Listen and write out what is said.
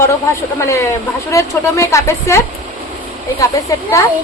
বড় ভাসুর মানে ভাসুরের ছোট মেয়ে কাপের সেট, এই কাপের সেটটা।